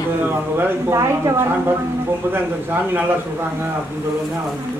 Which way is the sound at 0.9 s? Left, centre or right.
Right.